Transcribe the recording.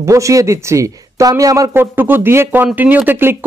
বসিয়ে দিচ্ছি। তো আমি আমার কোডটুকু দিয়ে কন্টিনিউতে ক্লিক।